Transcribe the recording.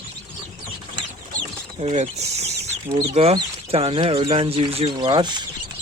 Evet, burada bir tane ölen civciv var.